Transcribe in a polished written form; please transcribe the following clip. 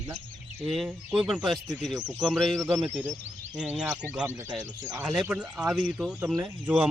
એ કોઈ પણ પરિસ્થિતિ રહ્યો, ભૂકંપ રહી, ગમે તે રહ્યો, એ અહીંયા આખું ગામ દટાયેલું છે. હાલે પણ આવી ઈંટો તમને જોવા.